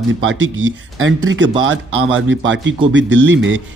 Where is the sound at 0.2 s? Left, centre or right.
Right.